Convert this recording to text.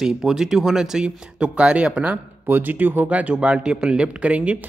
चाहिए, पॉजिटिव होना चाहिए। तो कार्य अपना पॉजिटिव होगा जो बाल्टी अपन लिफ्ट करेंगे।